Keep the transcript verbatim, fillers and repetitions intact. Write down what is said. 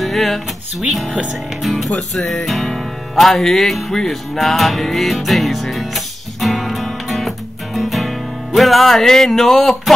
Sweet pussy. Pussy. I hate queers and I hate daisies. Well, I ain't no.